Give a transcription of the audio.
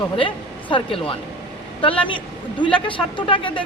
শহরে সার্কেল ওয়ানে। তাহলে আমি 2 লাখের স্বার্থটাকে।